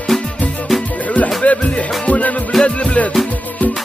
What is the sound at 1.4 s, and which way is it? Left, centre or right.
Music, left.